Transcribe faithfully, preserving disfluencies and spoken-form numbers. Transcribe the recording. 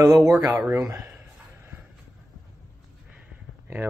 A little workout room. And